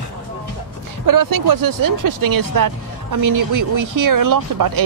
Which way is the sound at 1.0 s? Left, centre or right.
Right.